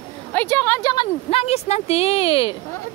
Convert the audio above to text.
Eh, jangan, jangan nangis nanti.